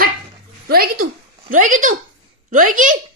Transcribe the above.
रोएगी तू, रोएगी तू, रोएगी।